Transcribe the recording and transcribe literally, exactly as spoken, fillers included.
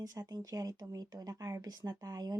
Sa ating cherry tomato, naka-harvest na tayo.